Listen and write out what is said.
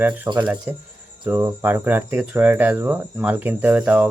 হাট সকাল আছে। তো পাড়ুকের হাট থেকে ছোড়াহাটে আসবো, মাল কিনতে হবে তাও।